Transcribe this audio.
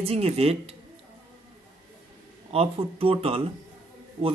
Rate of total.